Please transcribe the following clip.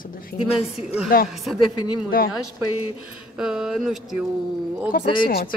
Dimensiuni, da. Să definim uriaș, păi, nu știu, 80.